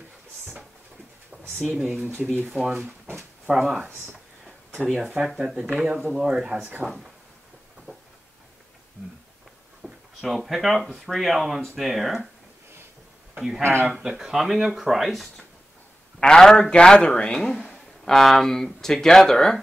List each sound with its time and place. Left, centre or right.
1.6 s speech: centre
3.9 s a sound: right
4.9 s speech: centre
5.9 s speech: centre
9.8 s speech: centre
13.6 s speech: right
13.9 s speech: centre
16.2 s a man's voice: centre